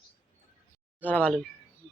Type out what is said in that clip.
ধরা ভালোই।